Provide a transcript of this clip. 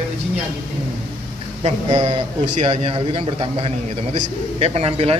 Energinya gitu. Bang, usianya Alwi kan bertambah nih, otomatis kayak penampilannya.